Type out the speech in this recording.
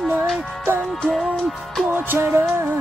Nơi tận cùng của trái đất.